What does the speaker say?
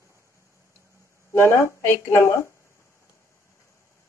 ನನ ಐಕ್ ನಮ್ಮ.